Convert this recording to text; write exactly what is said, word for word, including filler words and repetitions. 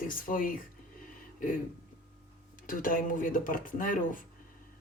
Tych swoich, tutaj mówię do partnerów.